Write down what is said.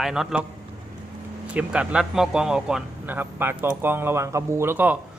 ายน็อตล็อก เข็มกัดรัดหม้อกรองออกก่อนนะครับ ปากต่อกรองระหว่างคาบูแล้วก็